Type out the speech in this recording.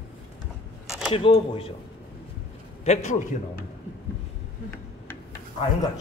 실버 보이죠? 100% 기어 나옵니다. 아닌가?